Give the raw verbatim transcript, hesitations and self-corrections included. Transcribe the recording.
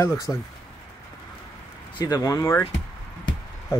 That looks like. See the one word?